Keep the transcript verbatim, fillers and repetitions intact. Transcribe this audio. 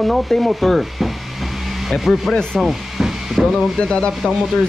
Não tem motor, é por pressão. Então nós vamos tentar adaptar um motor.